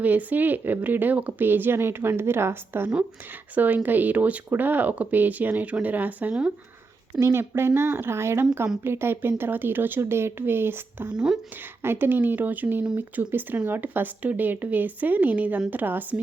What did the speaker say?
వేసి ఎవ్రీడే ఒక పేజీ అనేటువంటిది రాస్తాను. సో ఇంకా ఈరోజు కూడా ఒక పేజీ అనేటువంటి రాసాను. నేను ఎప్పుడైనా రాయడం కంప్లీట్ అయిపోయిన తర్వాత ఈరోజు డేట్ వేస్తాను. అయితే నేను ఈరోజు మీకు చూపిస్తున్నాను కాబట్టి ఫస్ట్ డేట్ వేసి నేను ఇదంతా రాసి.